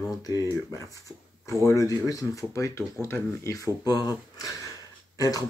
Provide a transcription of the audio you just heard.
Pour le virus, il ne faut pas être contaminé, il faut pas être en